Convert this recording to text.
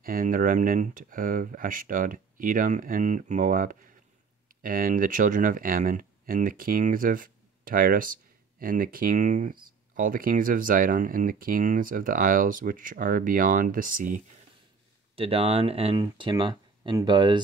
And the remnant of Ashdod, Edom and Moab, and the children of Ammon, and the kings of Tyrus, and the kings, all the kings of Zidon, and the kings of the isles which are beyond the sea, Dedan and Timah, and Buz.